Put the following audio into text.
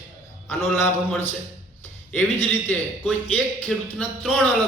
આનો લાભ મળશે. એવી જ રીતે કોઈ એક ખેડૂતના ત્રણ અલગ